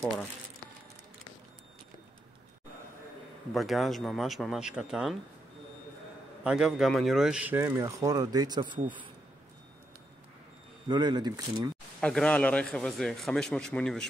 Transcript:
אחורה. בגאז' ממש ממש קטן. אגב, גם אני רואה שמאחורה די צפוף. לא לילדים קטנים. אגרה על הרכב הזה 588.